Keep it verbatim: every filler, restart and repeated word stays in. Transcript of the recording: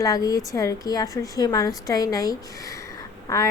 লাগিয়েছে আর কি, আসলে সেই মানুষটাই নাই। আর।